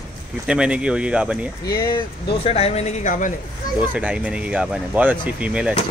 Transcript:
कितने महीने की होगी गाभन ये? ये 2 से 2.5 महीने की गाभन है। 2 से 2.5 महीने की गाभन है। बहुत अच्छी फीमेल है, अच्छी।